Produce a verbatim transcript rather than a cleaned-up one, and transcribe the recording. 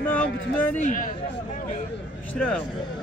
ب ثمانين اشتراهم.